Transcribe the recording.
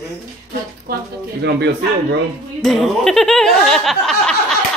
You're gonna be a seal, bro.